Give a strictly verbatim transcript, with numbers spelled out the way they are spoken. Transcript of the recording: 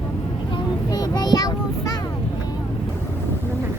Can see the yellow sign. นั่นน่ะ.